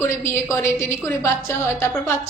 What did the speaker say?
করে বিয়ে করে, দেরি করে বাচ্চা হয়, তারপর বাচ্চা।